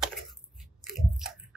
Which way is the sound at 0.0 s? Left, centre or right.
Centre.